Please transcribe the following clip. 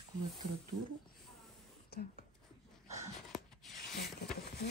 Літературу. Так. Так.